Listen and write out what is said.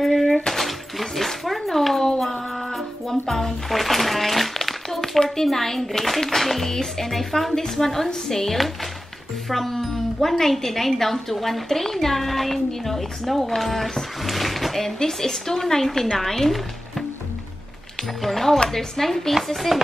This is for Noah. £1.49, 2.49 grated cheese. And I found this one on sale from 1.99 down to 1.39. You know, it's Noah's. And this is 2.99 for Noah. There's 9 pieces in